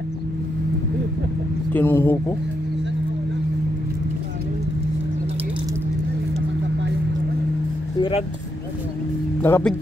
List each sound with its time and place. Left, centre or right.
1.7 s speech: centre
9.4 s speech: centre